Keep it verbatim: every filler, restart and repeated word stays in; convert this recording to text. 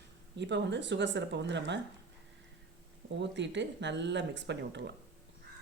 இப்போ வந்து சுகர் சிரப்பை வந்து நம்ம ஊற்றிட்டு நல்லா மிக்ஸ் பண்ணி விட்டுறலாம்.